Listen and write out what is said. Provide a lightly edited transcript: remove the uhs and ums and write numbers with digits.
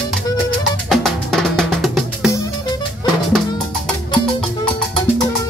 (no speech)